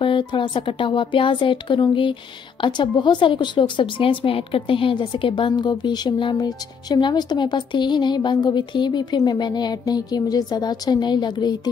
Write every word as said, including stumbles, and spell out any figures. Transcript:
पर थोड़ा सा कटा हुआ प्याज ऐड करूँगी। अच्छा, बहुत सारे कुछ लोग सब्जियां इसमें ऐड करते हैं, जैसे कि बंद गोभी, शिमला मिर्च। शिमला मिर्च तो मेरे पास थी ही नहीं, बंद गोभी थी भी, फिर मैं मैंने ऐड नहीं की, मुझे ज़्यादा अच्छा नहीं लग रही थी।